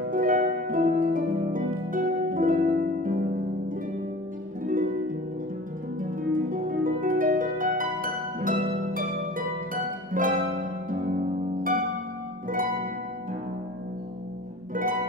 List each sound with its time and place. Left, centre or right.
0.1 s harp: right
5.9 s harp: right
9.8 s music: right
10.9 s harp: right
14.7 s harp: right